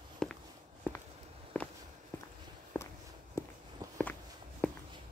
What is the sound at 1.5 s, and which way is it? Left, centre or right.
Walk, centre.